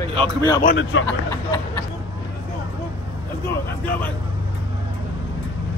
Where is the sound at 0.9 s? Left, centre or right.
Left.